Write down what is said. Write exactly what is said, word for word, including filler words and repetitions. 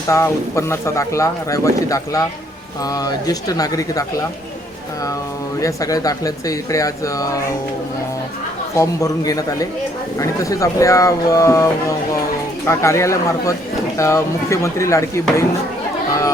आता उत्पन्नाचा दाखला, रहिवासी दाखला, अ, ज्येष्ठ नागरिक दाखला, अ, या सगळ्या दाखल्यांचे इकडे आज अ, फॉर्म भरून घेण्यात आले. आणि तसेच आपल्या व- व- व- का कार्यालयामार्फत अ, मुख्यमंत्री लाडकी बहीण.